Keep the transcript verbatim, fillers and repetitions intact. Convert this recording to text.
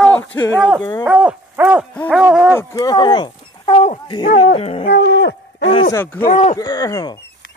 Talk to it, old girl. Good girl. Get it, girl. That's a good girl.